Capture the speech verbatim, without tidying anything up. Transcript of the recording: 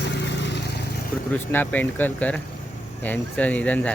कृष्णा पेंडकलकर यांचं निधन झालं.